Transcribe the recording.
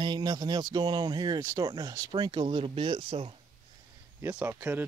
Ain't nothing else going on here. It's starting to sprinkle a little bit, so I guess I'll cut it.